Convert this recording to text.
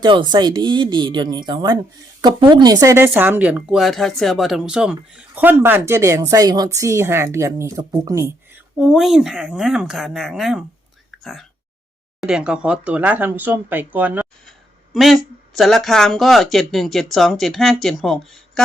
เจ้าใส่ดีดีเดี๋ยวนี้กลางวันกระปุกนี่ใส่ได้3 เดือนกว่าถ้าเชื่อบ่ท่านผู้ชม คนบ้านเจ๊แดงใส่ฮอด4-5 เดือนนี่กระปุกนี่ โอ้ยหนางามค่ะหนางาม ค่ะ เจ๊แดงก็ขอตัวลาท่านผู้ชมไปก่อนเนาะ แม่สารคามก็71 72 75 76